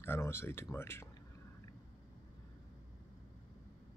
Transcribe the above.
I don't want to say too much.